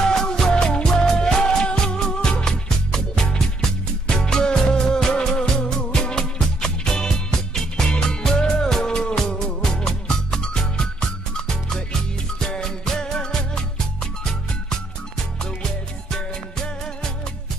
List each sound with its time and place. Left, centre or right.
0.1 s music: centre
2.9 s music: centre
16.1 s music: centre